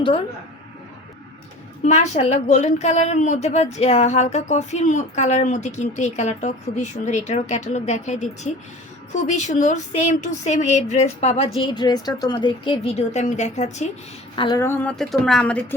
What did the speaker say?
সুন্দর মাশাআল্লাহ, গোল্ডেন কালারের মধ্যে বা হালকা কফির কালারের মধ্যে কিন্তু এই কালারটাও খুবই সুন্দর। এটারও ক্যাটালগ দেখাই দিচ্ছি, খুবই সুন্দর। Same to same এই ড্রেস পাবা, যেই ড্রেসটা তোমাদেরকে ভিডিওতে আমি দেখাচ্ছি। আল্লাহর রহমতে তোমরা আমাদের থেকে।